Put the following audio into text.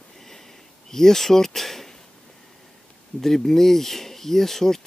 Є сорт дрібний, є сорт.